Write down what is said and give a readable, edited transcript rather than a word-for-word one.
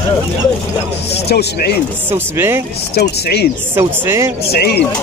76 76 96 96 90.